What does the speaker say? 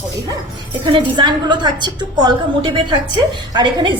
করি। হ্যাঁ, এখানে ডিজাইনগুলো থাকছে একটু কলকা মোটিভে থাকছে, আর এখানে।